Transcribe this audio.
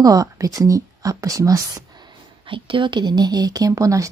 画は別にアップします。はい。というわけでね、ケンポナシ。